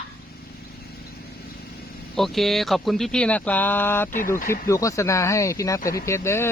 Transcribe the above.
โอเค ขอบคุณพี่ๆนะครับ ที่ดูคลิปดูโฆษณาให้พี่นัทกับพี่เพชรเด้อ